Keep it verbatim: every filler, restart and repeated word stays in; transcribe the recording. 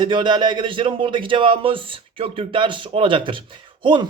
Diyor değerli arkadaşlarım. Buradaki cevabımız Köktürkler olacaktır. Hun.